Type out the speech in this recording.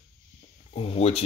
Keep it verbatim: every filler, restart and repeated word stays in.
which